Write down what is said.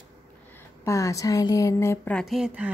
ป่าชายเลนในประเทศไทย